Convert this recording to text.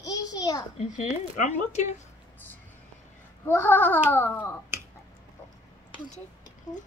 Here. I'm looking. Whoa.